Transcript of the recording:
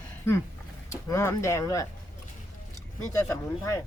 หัวหอมแดงด้วย มีแต่สมุนไพร